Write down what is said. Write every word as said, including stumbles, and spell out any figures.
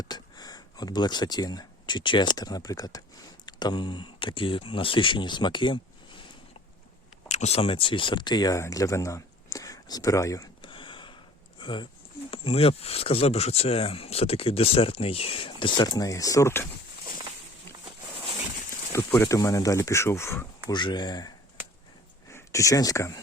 От Black Satin чи Chester, наприклад. Там такі насичені смаки. Ось саме ці сорти я для вина збираю. Е, Ну, я б сказав би, що це все-таки десертний, десертний сорт. Тут поряд у мене далі пішов уже чеченська.